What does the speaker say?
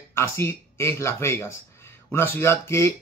Así es Las Vegas, una ciudad que